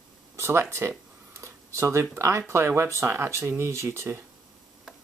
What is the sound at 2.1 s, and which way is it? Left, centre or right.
Speech, right.